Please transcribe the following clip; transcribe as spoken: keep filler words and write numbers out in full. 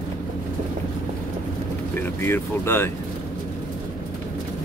Been a beautiful day.